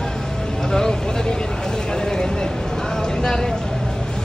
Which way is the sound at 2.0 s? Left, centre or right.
Centre.